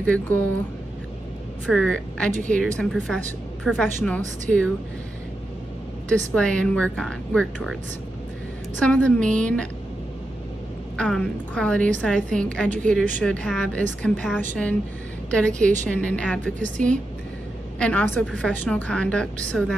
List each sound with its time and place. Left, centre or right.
0.0 s speech: centre
1.7 s a woman's voice: centre
6.0 s a woman's voice: centre
8.7 s a woman's voice: centre
11.0 s a woman's voice: centre
17.7 s a woman's voice: centre